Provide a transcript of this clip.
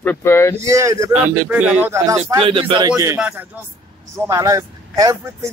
Prepared. Yeah, they better and they prepared and all that. That's 5 And they played a better minutes I watched the game. match. I just draw my life. Everything.